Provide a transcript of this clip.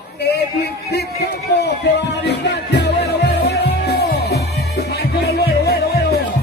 Edwin Campos se va a distancia, bueno, bueno, bueno. Bueno, bueno, bueno.